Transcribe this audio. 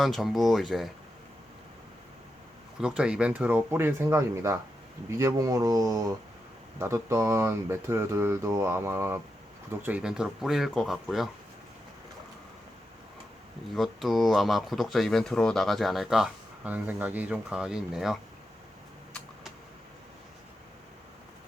전부 이제 구독자 이벤트로 뿌릴 생각입니다. 미개봉으로 놔뒀던 매트들도 아마 구독자 이벤트로 뿌릴 것 같고요. 이것도 아마 구독자 이벤트로 나가지 않을까 하는 생각이 좀 강하게 있네요.